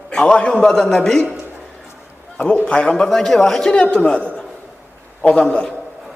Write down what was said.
Avahyun ba'dan nabiy, bu payg'ambardan keyin vahiy kelyaptimi dedi. Odamlar.